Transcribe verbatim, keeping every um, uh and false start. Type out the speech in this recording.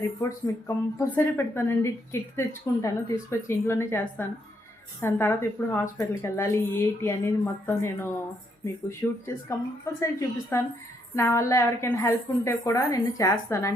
Reports మీకు compulsory పెడతానండి. Kit తెచ్చుకుంటాను, తీసుకొచ్చి ఇంట్లోనే చేస్తాను. దాని తర్వాత ఎప్పుడు హాస్పిటల్కి వెళ్ళాలి ఏంటి అనేది మొత్తం నేను మీకు షూట్ చేసి కంపల్సరీ చూపిస్తాను. నా వల్ల ఎవరికైనా హెల్ప్ ఉంటే కూడా నేను చేస్తాను.